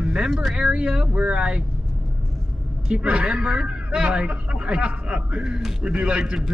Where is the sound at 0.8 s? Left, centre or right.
Centre.